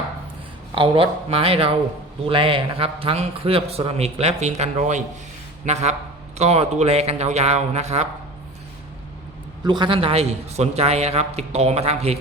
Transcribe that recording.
เอารถมาให้เราดูแลนะครับ ทั้งเคลือบเซรามิกและฟิล์มกันรอย นะครับ ก็ดูแลกันยาวๆนะครับ ลูกค้าท่านใดสนใจนะครับ ติดต่อมาทางเพจ